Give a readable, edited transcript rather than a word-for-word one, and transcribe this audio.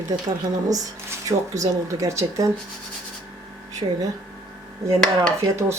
Tarhanamız çok güzel oldu gerçekten. Şöyle. Yiyenlere afiyet olsun.